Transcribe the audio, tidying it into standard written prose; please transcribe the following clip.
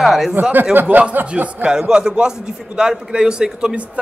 Cara, exato. Eu gosto disso, cara. Eu gosto de dificuldade porque daí eu sei que eu tô me